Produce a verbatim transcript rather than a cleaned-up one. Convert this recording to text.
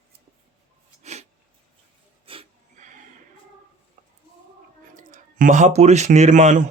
महापुरुष निर्माण.